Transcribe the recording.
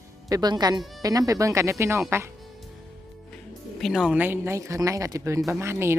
ไปเบิ่งกัน ไปนำไปเบิ่งกันนะพี่น้องไป พี่น้องในข้างในก็จะเป็นประมาณนี้